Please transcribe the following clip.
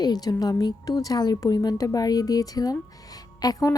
এর জন্য আমি একটু ঝালের পরিমাণটা বাড়িয়ে দিয়েছিলাম। এখন।